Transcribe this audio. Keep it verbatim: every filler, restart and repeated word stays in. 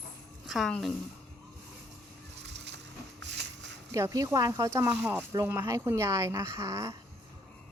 ข้างหนึ่ง เดี๋ยวพี่ควานเขาจะมาหอบลงมาให้คุณยายนะคะ